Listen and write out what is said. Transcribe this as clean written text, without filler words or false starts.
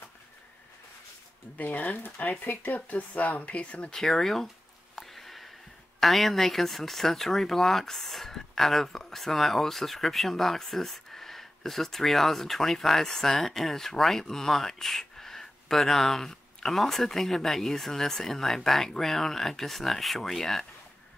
Then I picked up this piece of material. I am making some sensory blocks out of some of my old subscription boxes. This was $3.25, and it's right much. But I'm also thinking about using this in my background. I'm just not sure yet.